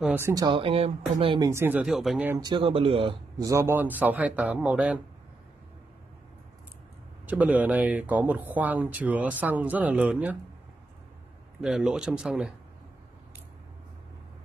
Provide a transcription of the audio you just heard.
Xin chào anh em, hôm nay mình xin giới thiệu với anh em chiếc bật lửa Jobon 628 màu đen. Chiếc bật lửa này có một khoang chứa xăng rất là lớn nhé. Đây là lỗ châm xăng này.